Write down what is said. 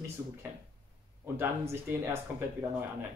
Nicht so gut kennen. Und dann sich den erst komplett wieder neu aneignen.